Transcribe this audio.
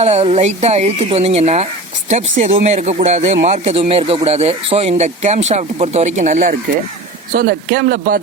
லைட்டாக இழுத்துட்டு வந்தீங்கன்னா ஸ்டெப்ஸ் எதுவுமே இருக்கக்கூடாது, மார்க் எதுவுமே இருக்கக்கூடாது. ஸோ இந்த கேம் ஷாஃப்ட் பொறுத்த வரைக்கும் நல்லா இருக்குது. ஸோ இந்த கேமில்.